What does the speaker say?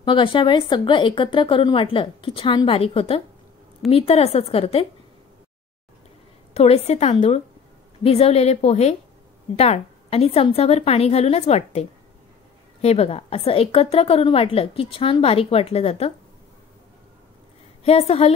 मग अशा वेळेस सगळं एकत्र करून वाटलं की छान बारीक होतं. मी तर असंच करते. थोडेसे तांदूळ, भिजवलेले पोहे, डाळ आणि चमचाभर पाणी घालूनच वाटते. हे बघा, असं एकत्र करून वाटलं की छान बारीक वाटलं जातं. हे असं.